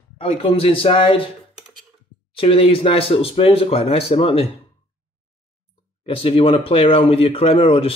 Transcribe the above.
How it comes inside. Two of these nice little spoons are quite nice, them, aren't they? Guess if you want to play around with your crema or just